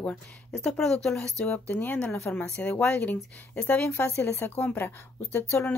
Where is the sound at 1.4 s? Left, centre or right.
Left.